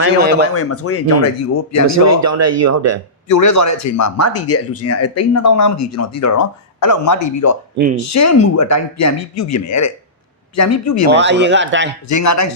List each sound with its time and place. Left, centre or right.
0.0 s speech: right
0.5 s speech: left
2.0 s speech: right
3.2 s speech: left
11.1 s speech: right
12.0 s speech: left